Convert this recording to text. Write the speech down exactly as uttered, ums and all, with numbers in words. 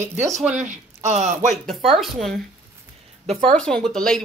This one, uh, wait, the first one, the first one with the lady.